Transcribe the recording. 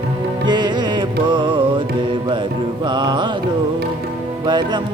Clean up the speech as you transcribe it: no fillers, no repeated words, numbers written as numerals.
எப்போது வருவாரோ வரம்.